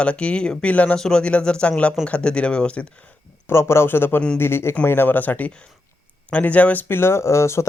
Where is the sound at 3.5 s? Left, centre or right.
Left.